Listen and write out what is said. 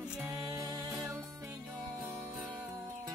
E é o Senhor.